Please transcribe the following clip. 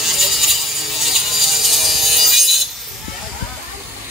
(no speech)